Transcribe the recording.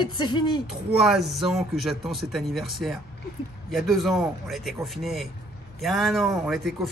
C'est fini. 3 ans que j'attends cet anniversaire. Il y a 2 ans, on a été confinés. Il y a un an, on a été confinés.